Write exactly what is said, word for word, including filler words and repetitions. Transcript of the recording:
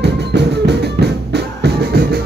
(no speech)